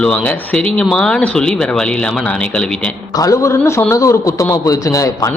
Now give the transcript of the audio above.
சொல்லுவாங்க. சரிங்கம்மான்னு சொல்லி வேற வழி இல்லாம நானே கழுவிட்டேன். கழுவுறன்னு சொன்னது ஒரு குத்தமா போயிடுச்சுங்க. பண்ண.